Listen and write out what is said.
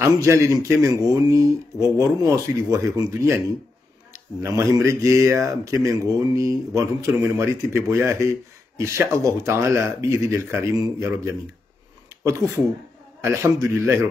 Amdjaanliyeni mke mengoni wa warumwa waswilivu wahe hunu duniani, na mwahimregea mke mengoni wa wantru mtsono mwene mwariti mpepvo yahe, insha Allahu Taala, biidhnillahil karimu, ya Rabbi amina. Watukufu, alhamdulillahi.